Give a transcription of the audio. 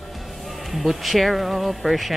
Buchero Persian.